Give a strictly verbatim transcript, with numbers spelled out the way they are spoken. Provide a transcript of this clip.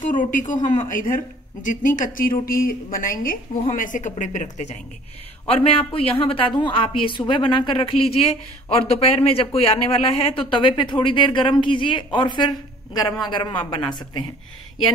तो रोटी को हम इधर जितनी कच्ची रोटी बनाएंगे वो हम ऐसे कपड़े पे रखते जाएंगे। और मैं आपको यहाँ बता दूं, आप ये सुबह बनाकर रख लीजिए और दोपहर में जब कोई आने वाला है तो तवे पे थोड़ी देर गर्म कीजिए और फिर गर्मा गर्म आप बना सकते हैं। यानी।